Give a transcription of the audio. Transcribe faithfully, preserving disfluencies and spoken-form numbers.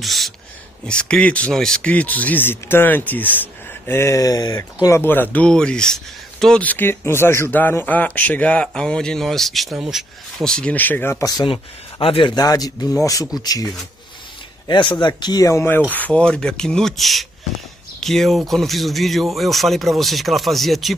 Inscritos, não inscritos, visitantes, é, colaboradores, todos que nos ajudaram a chegar aonde nós estamos conseguindo chegar, passando a verdade do nosso cultivo. Essa daqui é uma Euphorbia Knut, que eu, quando fiz o vídeo, eu falei para vocês que ela fazia tipo